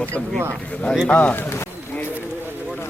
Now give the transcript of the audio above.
మొత్తం బీపీటీ కదా.